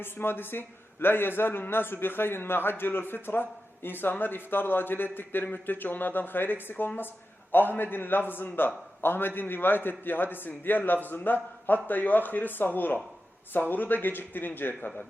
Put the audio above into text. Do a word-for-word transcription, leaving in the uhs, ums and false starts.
Müslim hadisi. La yezalun nasu bi hayrin ma accelul fitra. İnsanlar iftarla acele ettikleri müddetçe onlardan hayır eksik olmaz. Ahmet'in lafzında, Ahmet'in rivayet ettiği hadisin diğer lafzında hatta yuahhiri sahura. Sahuru da geciktirinceye kadar.